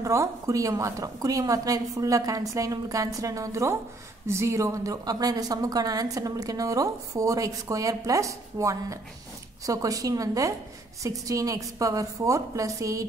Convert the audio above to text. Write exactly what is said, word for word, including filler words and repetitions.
பண்ணுறோம்? குறிய மாத்திரம். குறிய மாத்திரம் இது ஃபுல்லாக கேன்சல் ஆகி நம்மளுக்கு ஆன்சர் என்ன வந்துடும்? ஜீரோ வந்துடும். அப்படின்னா இந்த சம்முக்கான ஆன்சர் நம்மளுக்கு என்ன வரும்? Four x square plus one. So question வந்து sixteen x power four plus eight.